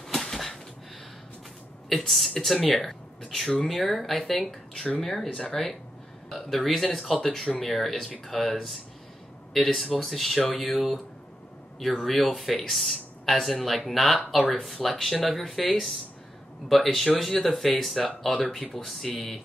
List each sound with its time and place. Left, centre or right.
0.0 s a sound: centre
1.9 s speech: centre
12.0 s speech: centre
18.6 s speech: left
18.9 s speech: centre